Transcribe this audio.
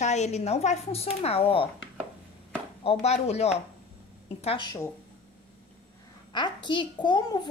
Ele não vai funcionar, ó. Ó o barulho, ó. Encaixou. Aqui, como